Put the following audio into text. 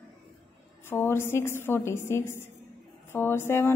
4 6 46, 4 7.